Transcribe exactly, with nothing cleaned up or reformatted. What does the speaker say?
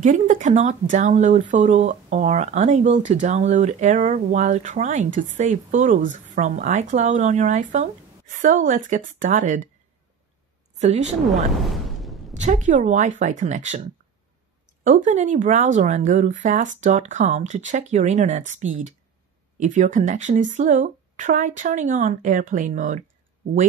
Getting the cannot download photo or unable to download error while trying to save photos from iCloud on your iPhone? So let's get started. Solution one. Check your Wi-Fi connection. Open any browser and go to fast dot com to check your internet speed. If your connection is slow, try turning on airplane mode. Wait.